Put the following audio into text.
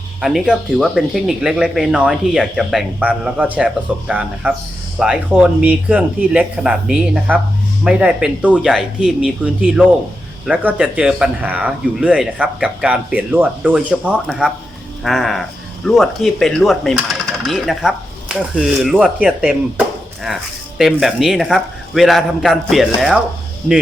อันนี้ก็ถือว่าเป็นเทคนิคเล็กๆน้อยๆที่อยากจะแบ่งปันแล้วก็แชร์ประสบการณ์นะครับ หลายคนมีเครื่องที่เล็กขนาดนี้นะครับ ไม่ได้เป็นตู้ใหญ่ที่มีพื้นที่โล่ง แล้วก็จะเจอปัญหาอยู่เรื่อยนะครับ กับการเปลี่ยนลวดโดยเฉพาะนะครับ ลวดที่เป็นลวดใหม่ ๆ แบบนี้นะครับ ก็คือลวดที่เต็มแบบนี้นะครับ เวลาทำการเปลี่ยนแล้ว